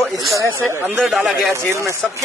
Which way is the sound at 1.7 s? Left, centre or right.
Right.